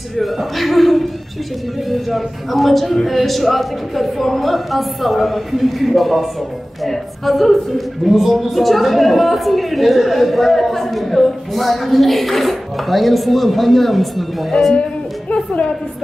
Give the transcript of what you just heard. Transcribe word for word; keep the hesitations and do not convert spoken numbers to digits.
Şu şekilde duracağım. Amacın e, şu alttaki platformu az sallamak mümkün. Biraz az sallamak. Evet. Hazır mısın? Bunu zorluyorsan Bu çok e, masum görünüyor. Evet, evet, bayağı masum görünüyor. Bunu ben gene, ben gene soluyorum. Hangi ayağımın üstünde durmam lazım? Ee, nasıl rahat.